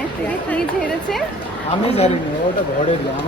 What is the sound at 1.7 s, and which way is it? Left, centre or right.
Speech, centre.